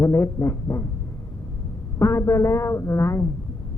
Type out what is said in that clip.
ชนิดนะ ตายไปแล้วอะไร